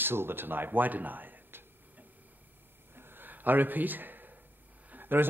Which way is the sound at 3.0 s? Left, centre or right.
Right.